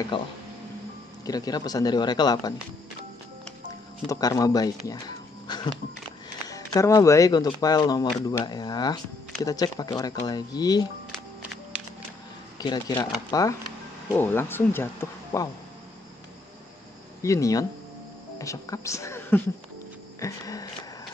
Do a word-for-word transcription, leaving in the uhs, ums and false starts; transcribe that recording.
Oracle. Kira-kira pesan dari Oracle apa nih? Untuk karma baiknya. Karma baik untuk pile nomor dua ya. Kita cek pakai Oracle lagi. Kira-kira apa? Oh, langsung jatuh. Wow. Union, Ace of Cups.